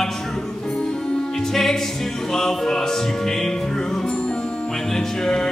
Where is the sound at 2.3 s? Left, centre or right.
Centre.